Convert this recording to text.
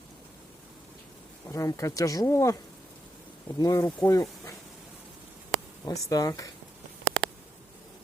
Рамка тяжола. Одною рукою. Ось так.